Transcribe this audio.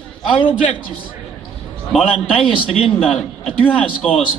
Our objectives. Ma olen täiesti kindel, et üheskoos.